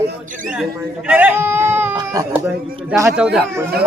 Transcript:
10-14.